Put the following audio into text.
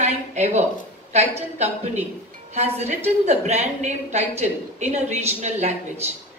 Time ever, Titan Company has written the brand name Titan in a regional language.